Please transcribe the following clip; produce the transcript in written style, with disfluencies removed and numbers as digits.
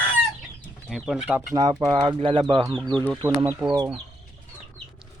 Ngayon po, natapos na paglalaba, magluluto naman po ako.